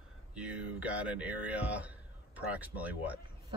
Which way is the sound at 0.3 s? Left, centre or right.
Centre.